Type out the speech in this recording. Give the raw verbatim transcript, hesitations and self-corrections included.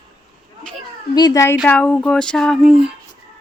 বিদায় দাও গো স্বামী।